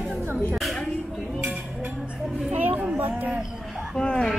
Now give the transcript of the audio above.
Ayaw kong butter. Why?